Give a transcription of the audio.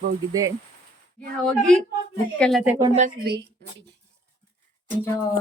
ಹೋಗಿದೆ. ಹೋಗಿ ಬುಕ್ಕೆಲ್ಲ ತಗೊಂಡು ಬಂದ್ವಿ. ಇನ್ನು.